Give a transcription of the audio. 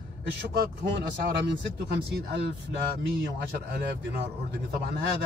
الشقق هون أسعارها من 56,000 ل 110,000 دينار أردني. طبعا هذا.